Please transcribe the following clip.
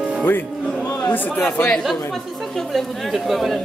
Oui, c'était la femme du C'est ça que je voulais vous dire, je trouvais pas.